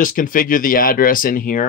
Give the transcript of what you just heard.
Just configure the address in here.